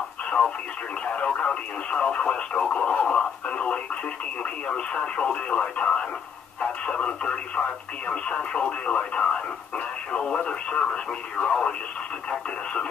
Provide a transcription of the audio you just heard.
Southeastern Caddo County in southwest Oklahoma, until 8:15 p.m. Central Daylight Time. At 7:35 p.m. Central Daylight Time, National Weather Service meteorologists detected a severe